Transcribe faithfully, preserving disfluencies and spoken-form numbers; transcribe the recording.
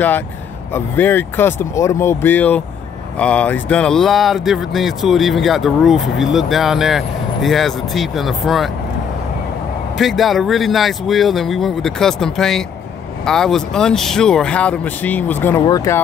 A very custom automobile. Uh, he's done a lot of different things to it. Even got the roof. If you look down there, he has the teeth in the front. Picked out a really nice wheel and we went with the custom paint. I was unsure how the machine was gonna work out.